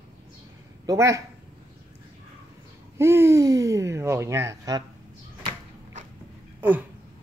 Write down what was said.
ลุกมา เฮ้ย เว้ายากคัก